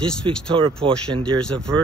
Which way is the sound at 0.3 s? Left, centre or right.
Centre.